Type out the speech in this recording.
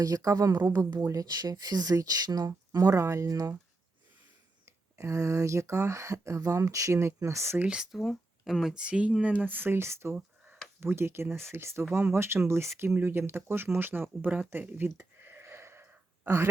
Яка вам робить боляче фізично, морально, яка вам чинить насильство, емоційне насильство, будь-яке насильство. Вам, вашим близьким людям також можна убрати від